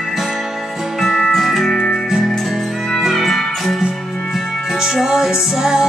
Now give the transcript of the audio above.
Control yourself.